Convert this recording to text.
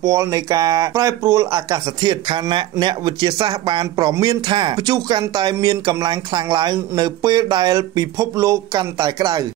ពាល់នៃការប្រែប្រួលអាកាសធាតុ ខណៈអ្នកវិទ្យាសាស្ត្របានព្រមានថាព្យុះកាន់តែមានកម្លាំងខ្លាំងឡើងនៅពេលដែលពិភពលោកកាន់តែក្តៅ។